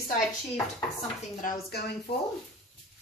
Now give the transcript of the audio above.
I achieved something that I was going for.